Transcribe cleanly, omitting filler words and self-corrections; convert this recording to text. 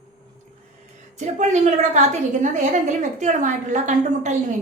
ചിലപ്പോൾ നിങ്ങളിവിടെ കാത്തിരിക്കുന്നത് ഏതെങ്കിലും വ്യക്തികളുമായിട്ടുള്ള കണ്ടുമുട്ടലിന് വേണ്ടി.